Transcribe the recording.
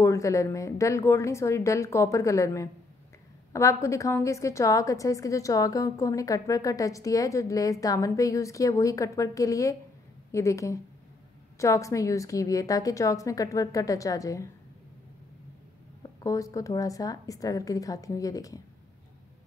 Gold colour में, डल gold नहीं sorry, डल copper colour में। अब आपको दिखाऊंगी इसके चौक। अच्छा, इसके जो चौक है उनको हमने कटवर्क का टच दिया है। जो लेस दामन पे यूज़ किया है वही कटवर्क के लिए, ये देखें चौक्स में यूज़ की हुई है ताकि चौक्स में कटवर्क का टच आ जाए। आपको इसको थोड़ा सा इस तरह करके दिखाती हूँ, ये देखें।